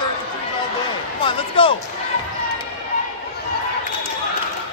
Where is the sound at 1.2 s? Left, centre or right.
Centre.